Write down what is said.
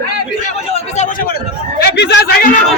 এ পিছা জায়গা।